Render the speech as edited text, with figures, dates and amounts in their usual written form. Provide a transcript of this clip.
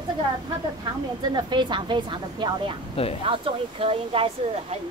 这个它的塘棉真的非常非常的漂亮。对。然后种一颗应该是很。